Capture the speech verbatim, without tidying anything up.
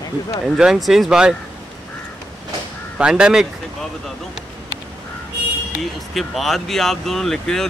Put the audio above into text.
Enjoying scenes bye. Pandemic. एक बात बता दूं कि उसके बाद भी आप दोनों लिख रहे हो।